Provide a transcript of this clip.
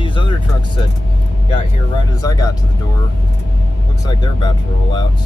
These other trucks that got here right as I got to the door, looks like they're about to roll out.